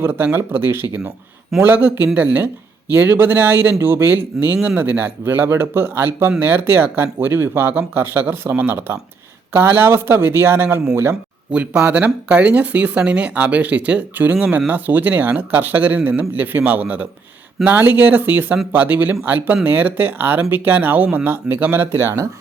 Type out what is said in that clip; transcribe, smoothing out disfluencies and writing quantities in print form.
വൃത്തങ്ങൾ പ്രതീക്ഷിക്കുന്നു. മുളക് കിൻഡലിന് 70,000 രൂപയിൽ നീങ്ങുന്നതിനാൽ വിളവെടുപ്പ് അല്പം നേരത്തെയാക്കാൻ ഒരു വിഭാഗം കർഷകർ ശ്രമം നടത്താം. കാലാവസ്ഥ വ്യതിയാനങ്ങൾ മൂലം ഉൽപാദനം കഴിഞ്ഞ സീസണിനെ അപേക്ഷിച്ച് ചുരുങ്ങുമെന്ന സൂചനയാണ് കർഷകരിൽ നിന്നും ലഭ്യമാവുന്നത്. നാളികേര സീസൺ പതിവിലും അല്പം നേരത്തെ ആരംഭിക്കാനാവുമെന്ന നിഗമനത്തിലാണ്.